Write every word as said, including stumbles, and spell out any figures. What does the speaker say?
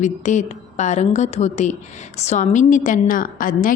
विद्येत पारंगत होते. स्वामींनी त्यांना आज्ञा.